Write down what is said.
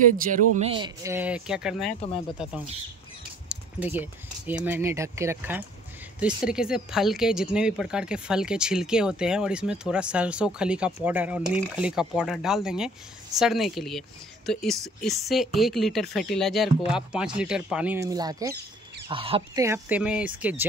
जड़ों में क्या करना है तो मैं बताता हूँ। देखिए ये मैंने ढक के रखा है। तो इस तरीके से फल के जितने भी प्रकार के फल के छिलके होते हैं और इसमें थोड़ा सरसों खली का पाउडर और नीम खली का पाउडर डाल देंगे सड़ने के लिए। तो इससे 1 लीटर फर्टिलाइज़र को आप 5 लीटर पानी में मिला के हफ्ते हफ्ते में इसके।